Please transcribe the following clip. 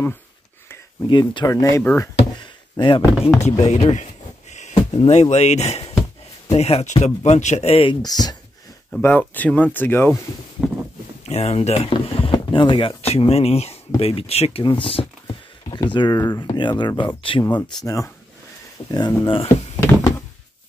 We gave them to our neighbor. They have an incubator, and they hatched a bunch of eggs about 2 months ago, and now they got too many baby chickens because they're about 2 months now. And